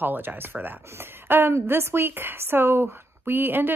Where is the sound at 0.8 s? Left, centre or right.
Right.